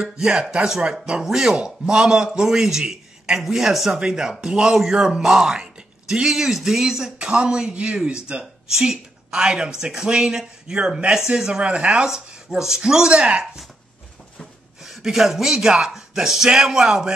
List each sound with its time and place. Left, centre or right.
0.0 s speech: centre
11.1 s speech: centre
11.6 s speech: right
12.1 s speech: centre
13.1 s speech: right
14.9 s speech: centre